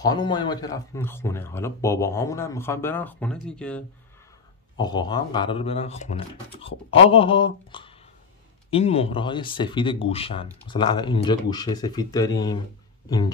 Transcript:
خانومای ما که رفتن خونه، حالا باباهامون هم می‌خوان برن خونه دیگه، آقاها هم قراره برن خونه. خب آقاها این مهره های سفید گوشن، مثلا الان اینجا گوشه سفید داریم، اینجا.